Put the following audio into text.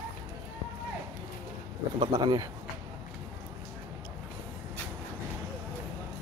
Ada tempat makannya.